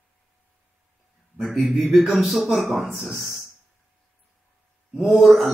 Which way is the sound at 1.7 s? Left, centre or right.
Centre.